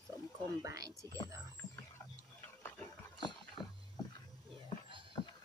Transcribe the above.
Some combine together. Yeah.